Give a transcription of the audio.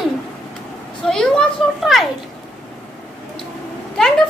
So you also try it. Thank you.